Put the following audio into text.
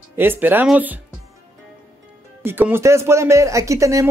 Esperamos. Y como ustedes pueden ver, aquí tenemos